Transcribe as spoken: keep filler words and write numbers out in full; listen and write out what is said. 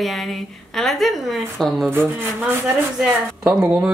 Yani. Anladın mı? Anladım. He, manzara güzel. Tamam, onu.